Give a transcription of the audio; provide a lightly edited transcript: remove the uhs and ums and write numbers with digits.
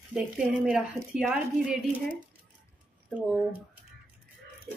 देखते हैं, मेरा हथियार भी रेडी है। तो।